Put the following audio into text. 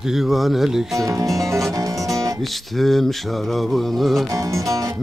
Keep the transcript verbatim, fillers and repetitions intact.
Divanelikte içtim şarabını.